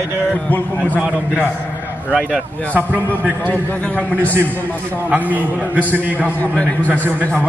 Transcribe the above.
फुटबलखौ मोजां मोनग्रा Rider. साफ्रोमबो बेक्ति नोंथांमोननिसिम आंनि गोसोनि गाहाम हामलायनायखौ जासिहरनाय थाबाय।